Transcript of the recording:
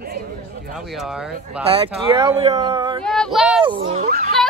Yeah, we are. Last Heck yeah, we are. Yeah, last.